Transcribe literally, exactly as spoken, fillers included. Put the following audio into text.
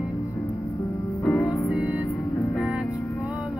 Forces of natural.